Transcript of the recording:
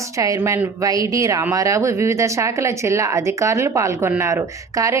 Chairman YD Ramarao, వివిధ శాఖల జిల్లా అధికారులు పాల్గొన్నారు.